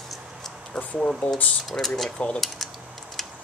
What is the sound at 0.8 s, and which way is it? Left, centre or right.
Speech, centre.